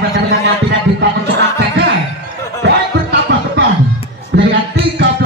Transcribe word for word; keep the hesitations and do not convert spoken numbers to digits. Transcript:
Mematikan dibangun seorang Keke. Poin bertambah kembali menjadikan tiga belas.